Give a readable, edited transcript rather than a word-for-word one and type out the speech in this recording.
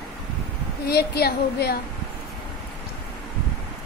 ये क्या हो गया?